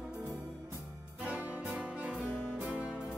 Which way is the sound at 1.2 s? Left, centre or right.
Centre.